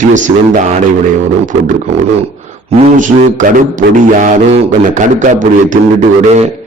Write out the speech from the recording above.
சிவந்த ஆடை உடையவரும் போட்டிருக்கவரும், மூசு கடுப்பொடியாரும் அந்த கடுக்கா பொடியை தின்னுட்டு ஒரே